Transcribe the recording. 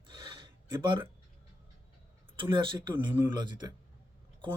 এবার চলে আসি একটু নিউমেরোলজিতে। কোন